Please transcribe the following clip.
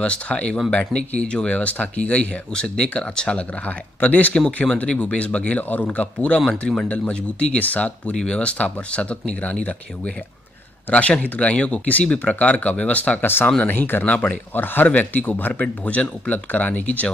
व्यवस्था एवं बैठने की जो व्यवस्था की गई है उसे देखकर अच्छा लग रहा है। प्रदेश के मुख्यमंत्री भूपेश बघेल और उनका पूरा मंत्रिमंडल मजबूती के साथ पूरी व्यवस्था पर सतत निगरानी रखे हुए है। राशन हितग्राहियों को किसी भी प्रकार का व्यवस्था का सामना नहीं करना पड़े और हर व्यक्ति को भरपेट भोजन उपलब्ध कराने की।